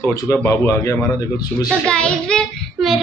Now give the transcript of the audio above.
हो चुका है, बाबू आ गया हमारा, देखो सुबह से। तो गाइस मेरे।